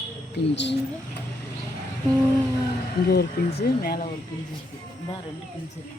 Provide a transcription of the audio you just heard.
பிஞ்சு. இங்கே ஒரு பிஞ்சு, மேலே ஒரு பிஞ்சு இருக்குது. இதான் ரெண்டு பிஞ்சு.